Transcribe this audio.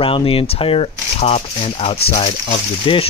Around the entire top and outside of the dish.